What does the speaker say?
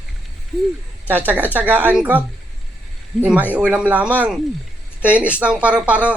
Tsatsaga-tsagaan ko. Di maiulam lamang. Ito yung isdang paro-paro.